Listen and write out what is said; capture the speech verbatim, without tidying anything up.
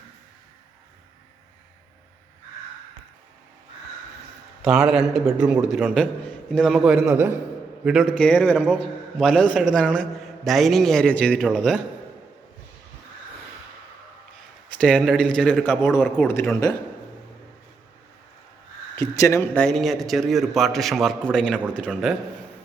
താഴെ രണ്ട് ബെഡ്റൂം കൊടുത്തിട്ടുണ്ട്. ഇനി നമുക്ക് വരുന്നത് വീട്ടിലോട്ട് കയറി വരുമ്പോൾ വലത് സൈഡിൽ തന്നെയാണ് ഡൈനിങ് ഏരിയ ചെയ്തിട്ടുള്ളത്. സ്റ്റെയറിന്റെ അടിയിൽ ചെറിയൊരു കബോർഡ് വർക്ക് കൊടുത്തിട്ടുണ്ട്. കിച്ചനും ഡൈനിങ് ആയിട്ട് ചെറിയൊരു പാർട്ടീഷൻ വർക്ക് ഇവിടെ ഇങ്ങനെ കൊടുത്തിട്ടുണ്ട്.